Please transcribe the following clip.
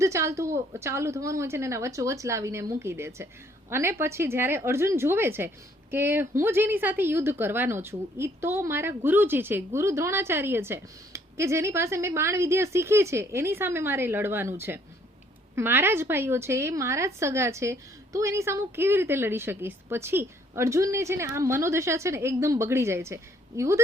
ચાલુ થવાનું હોય છે ને એના વચ્ચોવચ્ચ લાવીને મૂકી દે છે. અને પછી જ્યારે અર્જુન જોવે છે કે હું જેની સાથે યુદ્ધ કરવાનો છું એ તો મારા ગુરુજી છે, ગુરુ દ્રોણાચાર્ય છે, કે જેની પાસે મેં બાણ વિદ્યા શીખી છે, એની સામે મારે લડવાનું છે, મારા જ ભાઈઓ છે, એ મારા જ સગા છે, તો એની સામે હું કેવી રીતે લડી શકીશ? પછી અર્જુનને છે ને આ મનોદશા છે ને એકદમ બગડી જાય છે. યુદ્ધ.